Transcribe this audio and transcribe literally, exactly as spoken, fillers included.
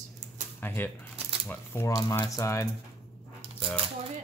I hit, what, four on my side? So. Four hit.